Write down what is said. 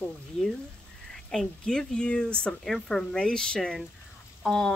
View and give you some information on.